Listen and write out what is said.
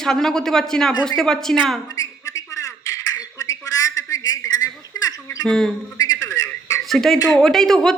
সাধনা করতে পারছি না, বসতে পারছি না। ক্ষতি করা আছে, ক্ষতি করা আছে, তুই যেই ধ্যানে বসবি না সঙ্গে সঙ্গে অন্যদিকে চলে যাবে। সেটাই তো, ওটাই তো।